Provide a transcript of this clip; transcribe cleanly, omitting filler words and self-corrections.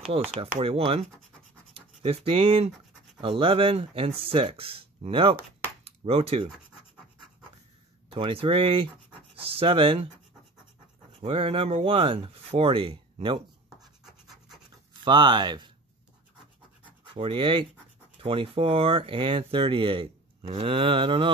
Close. Got 41. 15, 11, and 6. Nope. Row 2. 23, 7. Where number 1? 40. Nope. 5. 48, 24, and 38. I don't know.